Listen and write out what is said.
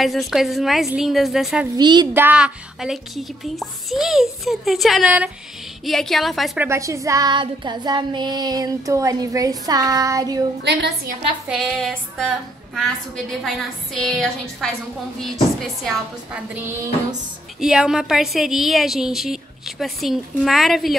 As coisas mais lindas dessa vida. Olha aqui que princesa da tia Nana. E aqui ela faz pra batizado, casamento, aniversário. Lembrancinha pra festa, tá? Se o bebê vai nascer, a gente faz um convite especial pros padrinhos. E é uma parceria, gente, tipo assim, maravilhosa.